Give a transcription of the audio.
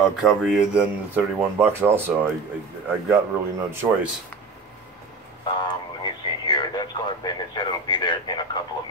I'll cover you then the $31 also. I got really no choice. Let me see here. That's going to be, they said it'll be there in a couple of